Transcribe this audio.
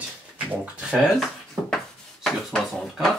Donc 13 sur 64.